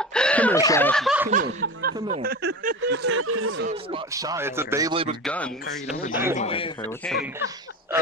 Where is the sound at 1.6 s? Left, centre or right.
Right.